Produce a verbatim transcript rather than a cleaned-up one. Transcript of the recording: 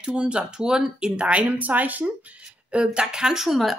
Neptun, Saturn in deinem Zeichen. Äh, da kann schon mal